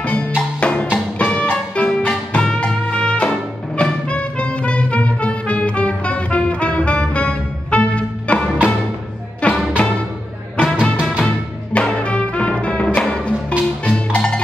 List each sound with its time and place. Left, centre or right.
0.0 s music: left
10.8 s music: centre
11.7 s music: left